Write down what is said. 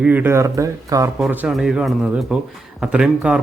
വീട്ടുകാരുടെ കാർ പോർച്ചാണ് ഈ കാണുന്നത്. അപ്പോൾ അത്രയും കാർ